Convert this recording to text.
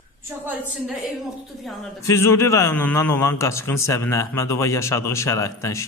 Uşaqlar içində evim od tutub yanırdı. Füzuli rayonundan olan qaçqın Səbinə Əhmədova yaşadığı şəraitdən.